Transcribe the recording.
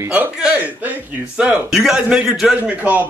Okay, thank you. So, you guys make your judgment call.